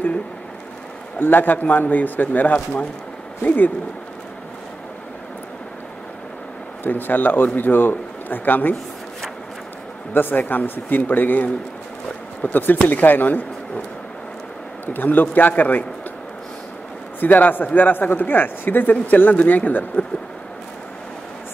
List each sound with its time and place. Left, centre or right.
1.2 s speech: left
6.8 s speech: left
10.1 s speech: left
14.9 s speech: left
17.2 s speech: left